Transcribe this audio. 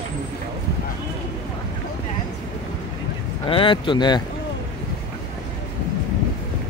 ね。